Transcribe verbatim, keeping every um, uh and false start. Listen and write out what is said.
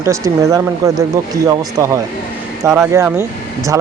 ভোল্টেজটি মেজারমেন্ট করে দেখব কী অবস্থা হয়। তার আগে আমি ঝালাই।